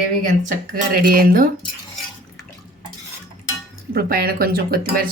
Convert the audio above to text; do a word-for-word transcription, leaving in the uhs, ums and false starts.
Gravy ఎంత చక్కగా ready అయిందో. ఇప్పుడు పైన కొంచెం కొత్తిమీర.